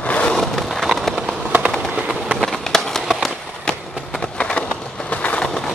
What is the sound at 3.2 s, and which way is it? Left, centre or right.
Run, centre.